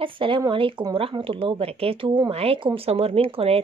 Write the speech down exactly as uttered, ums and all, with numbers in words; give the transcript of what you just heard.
السلام عليكم ورحمة الله وبركاته. معاكم سمر من قناة.